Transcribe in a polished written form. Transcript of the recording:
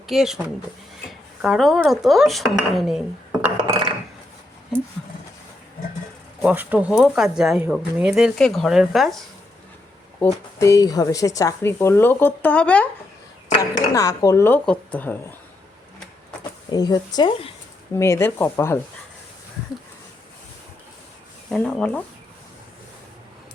কে শুনবে? কারোর অত সময় নেই। কষ্ট হোক আর যাই হোক, মেয়েদেরকে ঘরের কাজ করতেই হবে। সে চাকরি করলেও করতে হবে, চাকরি না করলেও করতে হবে। এই হচ্ছে মেয়েদের কপাল, তাই না বলো?